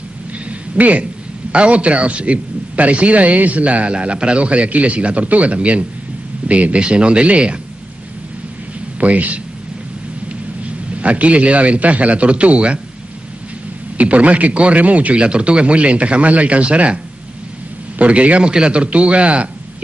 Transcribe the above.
Bien, a otra parecida es la paradoja de Aquiles y la tortuga también, de Zenón de Elea. Pues Aquiles le da ventaja a la tortuga y por más que corre mucho y la tortuga es muy lenta, jamás la alcanzará. Porque digamos que la tortuga